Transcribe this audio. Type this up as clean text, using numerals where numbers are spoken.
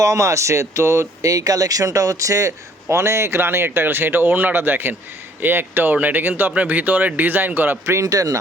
কম আসে। তো এই কালেকশনটা হচ্ছে অনেক রানিং একটা কালেকশন। এটা ওড়নাটা দেখেন, এই একটা ওড়না, এটা কিন্তু আপনার ভিতরে ডিজাইন করা, প্রিন্টের না।